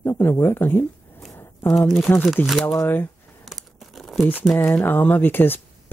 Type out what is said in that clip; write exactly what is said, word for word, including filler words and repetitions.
Not going to work on him. Um, it comes with the yellow Beastman armor because